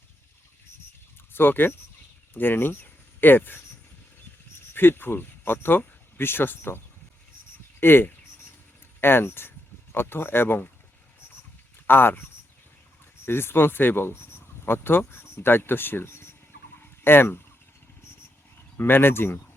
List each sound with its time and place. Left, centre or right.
1.3 s speech: left
4.7 s speech: left
11.9 s speech: left
13.2 s speech: left
16.8 s a sound: left
18.8 s speech: left